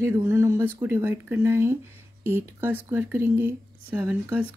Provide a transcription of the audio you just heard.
दोनों नंबर्स को डिवाइड करना है, 8 का स्क्वायर करेंगे, 7 का।